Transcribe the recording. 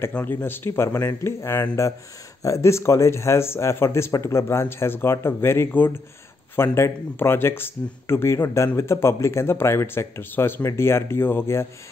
Technology University permanently, and this college has for this particular branch has got a very good funded projects to be done with the public and the private sector. So इसमें DRDO हो गया,